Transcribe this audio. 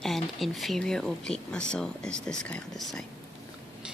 And inferior oblique muscle is this guy on the side.